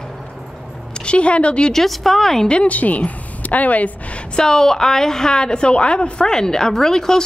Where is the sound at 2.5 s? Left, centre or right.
Left.